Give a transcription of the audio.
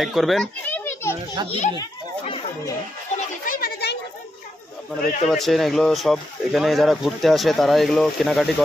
Like করবেন। আপনারা দেখতে পাচ্ছেন এগুলো সব এখানে যারা ঘুরতে আসে তারা এগুলো কেনাকাটি করে।